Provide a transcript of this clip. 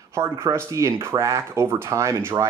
Hard and crusty and crack over time and dry.